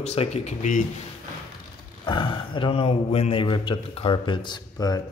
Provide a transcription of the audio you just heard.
Looks like it could be, I don't know when they ripped up the carpets, but.